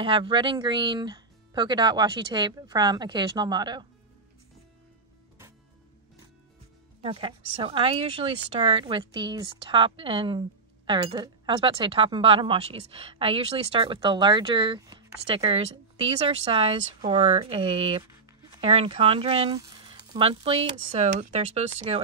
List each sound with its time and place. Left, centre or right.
0.0 s speech: centre
7.0 s speech: centre